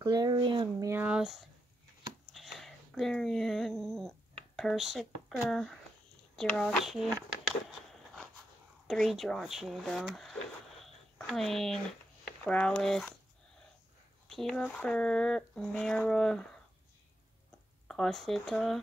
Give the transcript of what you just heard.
Galarian Meowth, Galarian Perrserker, Jirachi, 3 Jirachi though, Klang, Growlithe, Pelipper, Mera, Gothita.